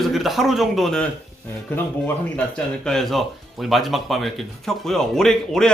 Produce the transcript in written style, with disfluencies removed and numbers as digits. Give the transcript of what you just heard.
그래서 그래도 하루 정도는 근황 보고를 하는 게 낫지 않을까 해서 오늘 마지막 밤에 이렇게 켰고요. 올해.